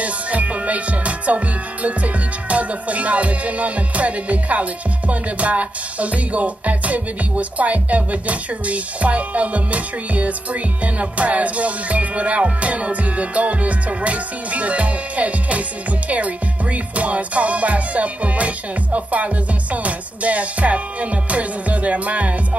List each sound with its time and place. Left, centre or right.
0.0 s music: right